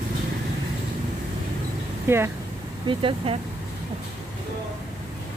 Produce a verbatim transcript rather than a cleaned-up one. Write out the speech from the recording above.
Here we just have.